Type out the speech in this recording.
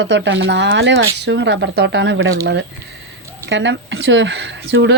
തോട്ടമാണ്, 4 വർഷവും റബ്ബർ തോട്ടമാണ് ഇവിടെ ഉള്ളത്. കാരണം ചൂട്.